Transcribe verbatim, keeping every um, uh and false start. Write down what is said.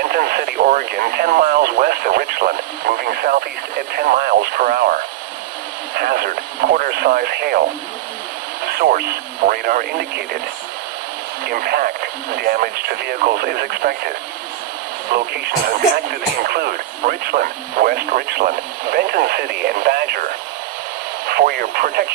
Benton City, Oregon, ten miles west of Richland, moving southeast at ten miles per hour. Hazard, quarter-size hail. Source, radar indicated. Impact, damage to vehicles is expected. Locations impacted include Richland, West Richland, Benton City, and Badger. For your protection.